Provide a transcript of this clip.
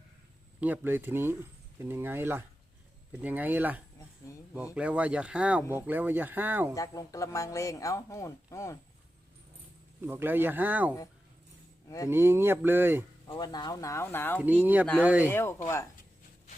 เงียบเลยทีนี้ เป็นยังไงล่ะ เป็นยังไงล่ะ บอกแล้วว่าอย่าห้าว บอกแล้วว่าอย่าห้าว จักลงกระมังเลงเอานู่นนู่น บอกแล้วอย่าห้าว ทีนี้เงียบเลย เพราะว่าหนาวหนาวหนาว ทีนี้เงียบเลย หนาวแล้วเพราะว่า